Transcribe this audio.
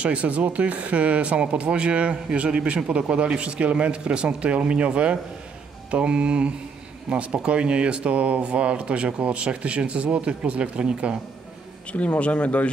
600 zł samo podwozie. Jeżeli byśmy podokładali wszystkie elementy, które są tutaj aluminiowe, to na spokojnie jest to wartość około 3000 zł plus elektronika. Czyli możemy dojść